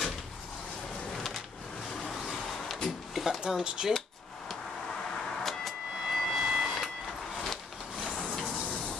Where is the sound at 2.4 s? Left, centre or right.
Centre.